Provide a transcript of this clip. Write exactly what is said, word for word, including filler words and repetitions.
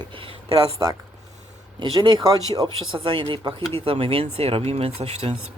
Teraz tak. Jeżeli chodzi o przesadzanie tej pachili, to mniej więcej robimy coś w ten sposób.